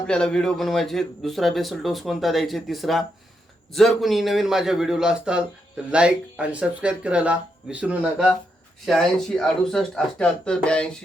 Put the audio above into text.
आपल्याला व्हिडिओ बनवायचे, दुसरा बेसल डोस कोणता द्यायचे, तिसरा. जर कोणी नवीन माझ्या व्हिडिओला असताल तर लाईक आणि सबस्क्राईब करायला विसरू नका. 86687882.